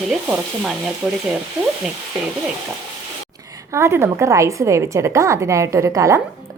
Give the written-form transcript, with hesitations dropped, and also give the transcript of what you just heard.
ഇതിൽ കുറച്ച് മഞ്ഞൾപ്പൊടി ചേർത്ത് മിക്സ് ചെയ്ത് വെക്കാം. ആദ്യം നമുക്ക് റൈസ് വേവിച്ചെടുക്കാം. അതിനായിട്ടൊരു കലം.